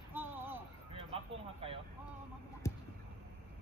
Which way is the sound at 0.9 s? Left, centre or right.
Centre.